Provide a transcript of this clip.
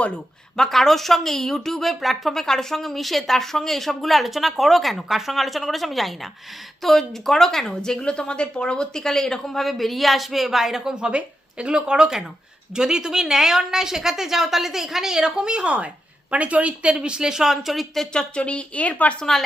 বলো, বা কারোর সঙ্গে ইউটিউবের প্ল্যাটফর্মে কারোর সঙ্গে মিশে তার সঙ্গে এসবগুলো আলোচনা করো কেন? কার সঙ্গে আলোচনা করেছো আমি জানি না, তো করো কেন? যেগুলো তোমাদের পরবর্তীকালে এরকমভাবে বেরিয়ে আসবে বা এরকম হবে, এগুলো করো কেন? যদি তুমি ন্যায় অন্যায় শেখাতে যাও তাহলে তো এখানে এরকমই হয়, মানে চরিত্রের বিশ্লেষণ, চরিত্রের চচ্চড়ি, এর পার্সোনাল।